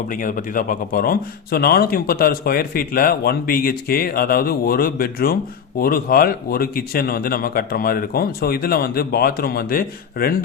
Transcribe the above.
அப்படிங்கிறத பற்றி தான் பார்க்க போகிறோம். ஸோ 436 ஸ்கொயர் ஃபீட்டில் 1 BHK, அதாவது ஒரு பெட்ரூம், ஒரு ஹால், ஒரு கிச்சன் வந்து நம்ம கட்டுற மாதிரி இருக்கும். ஸோ இதில் வந்து பாத்ரூம் வந்து ரெண்டு.